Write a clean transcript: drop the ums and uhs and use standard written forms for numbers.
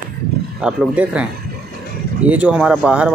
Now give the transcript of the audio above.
आप लोग देख रहे हैं ये जो हमारा बाहर।